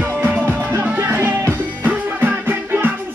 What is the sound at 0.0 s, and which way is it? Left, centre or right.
Music, right.